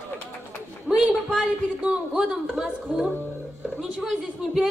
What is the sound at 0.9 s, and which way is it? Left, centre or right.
Speech, centre.